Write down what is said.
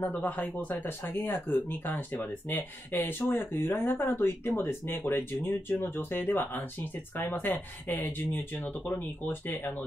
などが配合された瀉下薬に関してはですね、生薬由来だからといってもですね、これ授乳中の女性では安心して使えません。授乳中のところに移行して、